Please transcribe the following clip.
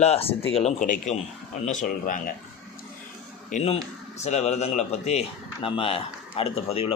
எல்லா சித்திகளும் கிடைக்கும் சொல்கிறாங்க. இன்னும் சில விரதங்களை பற்றி நம்ம அடுத்த பதிவில்.